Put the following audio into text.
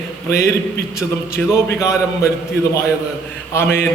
പ്രേരിപ്പിച്ചതും ചേതോവികാരം വരുത്തിയതുമായത്. ആമേൻ.